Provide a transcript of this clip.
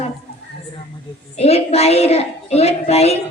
एक बाई.